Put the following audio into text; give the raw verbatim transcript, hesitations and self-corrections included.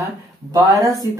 बारह सितंबर।